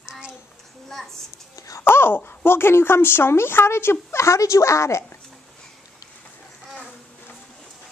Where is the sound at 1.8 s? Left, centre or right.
Left.